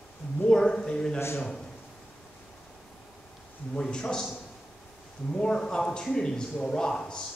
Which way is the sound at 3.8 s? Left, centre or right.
Centre.